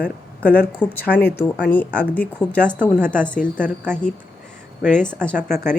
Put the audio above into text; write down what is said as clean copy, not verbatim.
Colour खूप छान येतो आणि अगदी खूप जास्त उन्हात असेल तर काही वेळेस अशा प्रकारे.